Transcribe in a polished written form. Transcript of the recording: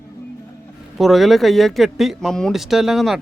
പുറകിൽ കയ്യൊക്കെ കെട്ടി മമ്മൂട്ടി സ്റ്റൈലങ്ങ്.